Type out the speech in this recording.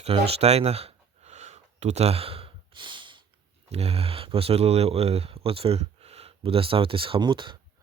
Кронштейна. Тут просверлили отвір, буде ставитись хомут.